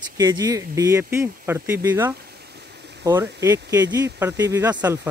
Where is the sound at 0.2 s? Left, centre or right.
Centre.